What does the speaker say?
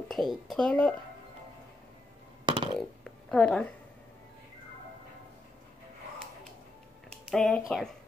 Take, can it? Hold on. Oh, yeah, I can.